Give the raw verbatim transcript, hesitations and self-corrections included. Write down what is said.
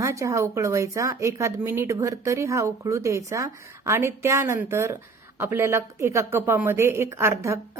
चहा उकळवायचा, एखाद मिनिटभर तरी हा उकळू द्यायचा आणि त्यानंतर आपल्याला एका कपामध्ये एक अर्धा.